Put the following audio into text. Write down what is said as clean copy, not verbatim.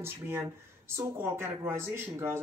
To be an so-called categorization, guys.